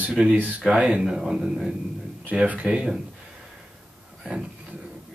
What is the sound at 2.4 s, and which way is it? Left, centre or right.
Speech, right.